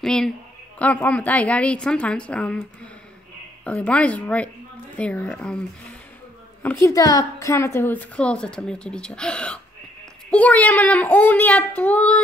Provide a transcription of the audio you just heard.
I mean, got no problem with that. You gotta eat sometimes. Okay, Bonnie's right there. I'm gonna keep the camera to who's closest to me to be 4 a.m. and I'm only at 3.